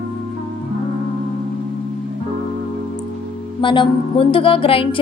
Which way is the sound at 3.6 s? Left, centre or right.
Centre.